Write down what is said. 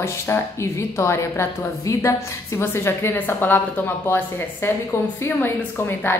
E vitória para a tua vida. Se você já crê nessa palavra, toma posse, recebe, confirma aí nos comentários.